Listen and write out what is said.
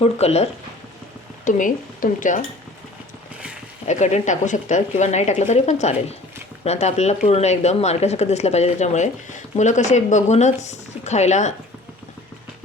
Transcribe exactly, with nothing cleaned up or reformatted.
Food colour तुम्ही तुमच्या according टाकू शकता किंवा नाही टाकलं तरी पण चालेल. पण आता आपल्याला पूर्ण एकदम मार्केटसारखं दिसलं पाहिजे, त्याच्यामुळे मुलं कसे बघूनच खायला.